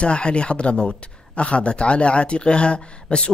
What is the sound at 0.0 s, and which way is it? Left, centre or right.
Speech, left.